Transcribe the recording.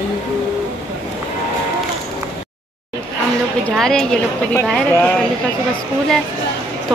हम लोग जा रहे हैं, ये लोग तो अभी बाहर है क्योंकि अली का सुबह स्कूल है। तो।